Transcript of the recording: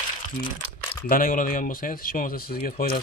Danaga oladigan bo'lsangiz, hech bo'lmasa sizga foydasi.